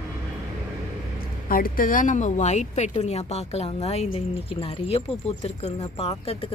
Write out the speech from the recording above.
அடுத்ததாக நம்ம white petunia பார்க்கலாங்க. இது இன்னைக்கு நிறைய பூ பூத்துருக்குங்க. பார்க்கறதுக்கு.